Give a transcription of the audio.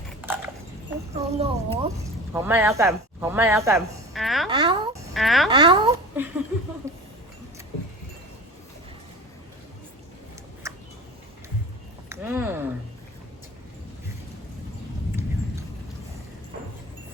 ของหนู ของแม่แล้วกัน ของแม่แล้วกัน เอา เอา เอา เอา อืม